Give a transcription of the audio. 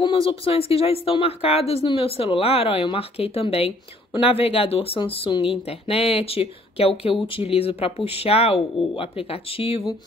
Algumas opções que já estão marcadas no meu celular, ó, eu marquei também o navegador Samsung Internet, que é o que eu utilizo para puxar o aplicativo.